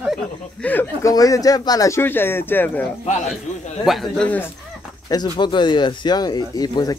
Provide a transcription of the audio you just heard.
Como dice Che, para la chucha, dice Che, pero. Para la chucha. Bueno, entonces es un poco de diversión y pues aquí.